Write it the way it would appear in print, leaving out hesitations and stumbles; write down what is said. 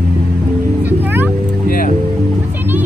Is it girl? Yeah. What's her name?